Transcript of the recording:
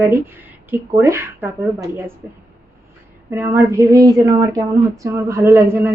গাড়ি ঠিক করে তারপরে বাড়ি আসবে। মানে আমার ভেবেই যেন আমার কেমন হচ্ছে, আমার ভালো লাগছে না।